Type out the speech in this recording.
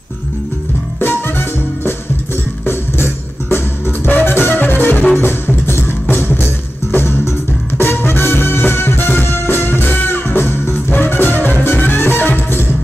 (no speech)